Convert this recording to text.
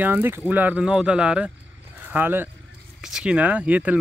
Ularning novdalari hali kichkina, yetilmagan.